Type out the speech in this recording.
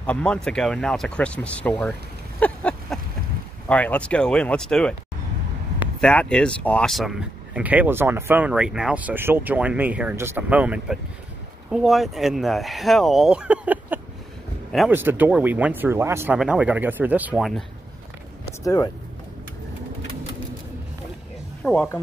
A month ago, and now it's a Christmas store. All right, let's go in. Let's do it. That is awesome. And Kayla's on the phone right now, so she'll join me here in just a moment. But what in the hell? And that was the door we went through last time, but now we got to go through this one. Let's do it. Thank you. You're welcome.